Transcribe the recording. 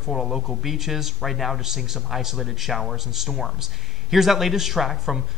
Florida local beaches. Right now, just seeing some isolated showers and storms. Here's that latest track from